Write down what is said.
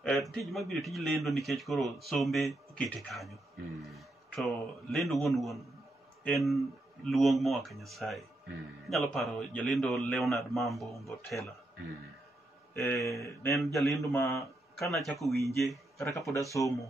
Nitie joma biro e tij lendo nikech koro sombe okete kanyo. To lendo wuon wuon en luong moa ka Nyasaye. Inyalo paro jalendo Leonard Mambo Mbotela. Ne en jalendo ma kanachako winje kata kapod asomo.